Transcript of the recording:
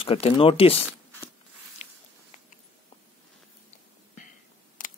करते हैं नोटिस।